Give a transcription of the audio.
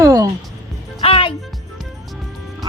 আয়।